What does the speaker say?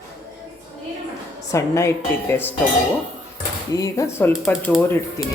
ಸಣ್ಣ ಇಟ್ಟಿದ್ದೆ ಸ್ಟವ್ವು, ಈಗ ಸ್ವಲ್ಪ ಜೋರಿಡ್ತೀನಿ.